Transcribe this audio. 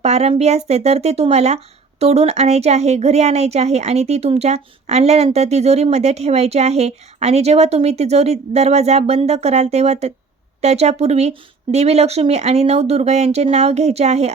पारंबी असते, तर ते तुम्हाला तोडून आणायचे आहे, घरी आणायचे आहे आणि ती तुमच्या आणल्यानंतर तिजोरीमध्ये ठेवायची आहे. आणि जेव्हा तुम्ही तिजोरी दरवाजा बंद कराल तेव्हा त्याच्यापूर्वी देवी लक्ष्मी आणि नवदुर्गा यांचे नाव घ्यायचे आहे.